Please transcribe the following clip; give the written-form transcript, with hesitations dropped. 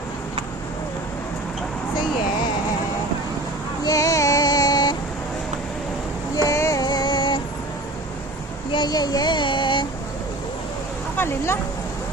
Say yeah. Yeah. Yeah. Yeah, yeah, yeah. Ang kalin lah.